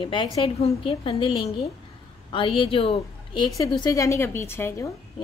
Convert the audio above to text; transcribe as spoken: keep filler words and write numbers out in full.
Back side घूम के फंदे लेंगे और ये जो एक से दूसरे जाने का बीच है जो।